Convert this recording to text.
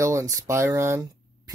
Inspiron